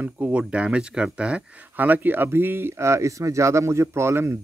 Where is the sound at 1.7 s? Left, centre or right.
Right.